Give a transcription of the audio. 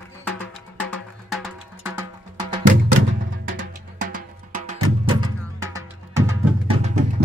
(no speech)